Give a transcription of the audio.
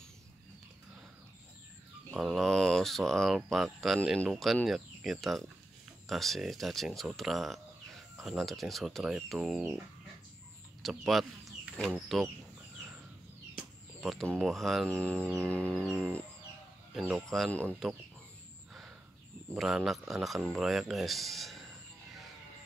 Kalau soal pakan indukan ya kita kasih cacing sutra, karena cacing sutra itu cepat untuk pertumbuhan indukan untuk beranak anakan burayak guys.